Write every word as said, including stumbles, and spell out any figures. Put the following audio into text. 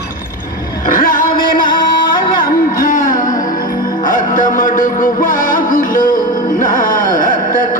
రావెనా రంభ అత్తమడుగు వాగులో నా అత్త.